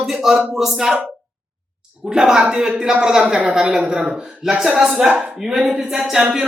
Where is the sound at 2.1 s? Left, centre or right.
Centre.